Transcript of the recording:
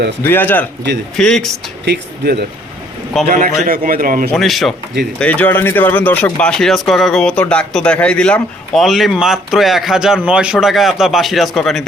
2000? জি। Fixed? Fix 2000। কম। যান, 100 টাকা কমাই দিলাম আমি। 1900। জি। তো এই জোড়াটা নিতে পারবেন দর্শক, বাসিরাজ কাকা কবুতর, ডাক তো দেখাই দিলাম। অনলি মাত্র 1900 টাকায় আপনার বাসিরাজ কাকা নিতে।